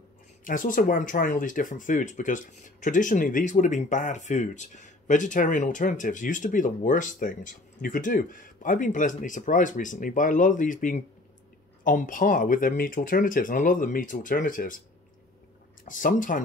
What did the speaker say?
That's also why I'm trying all these different foods, because traditionally these would have been bad foods. Vegetarian alternatives used to be the worst things you could do. I've been pleasantly surprised recently by a lot of these being on par with their meat alternatives, and a lot of the meat alternatives sometimes